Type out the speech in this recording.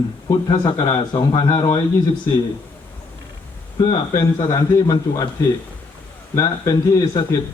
พุทธศักราช 2524 เพื่อเป็นสถานที่บรรจุอัฐิ และเป็นที่สถิต